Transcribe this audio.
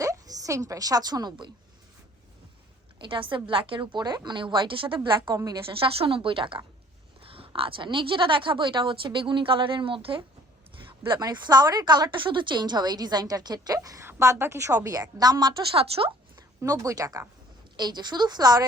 Same price 790। এটা আছে ব্ল্যাকের উপরে, মানে হোয়াইটের সাথে ব্ল্যাক কম্বিনেশন, 790 টাকা। আচ্ছা, নেক্সট যেটা দেখাবো এটা হচ্ছে বেগুনি কালারের মধ্যে, মানে ফ্লাওয়ারের কালারটা শুধু চেঞ্জ হবে এই ডিজাইনটার ক্ষেত্রে, বাদ বাকি সবই এক। দাম মাত্র 790 টাকা। এই যে শুধু ফ্লাওয়ারের।